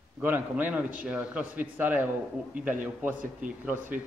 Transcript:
Goran Komlenović, CrossFit Sarajevo i dalje u posjeti CrossFit.